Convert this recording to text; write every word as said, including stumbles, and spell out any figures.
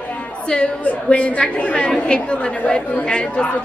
So when Doctor Pavone came to Lindenwood, we had just a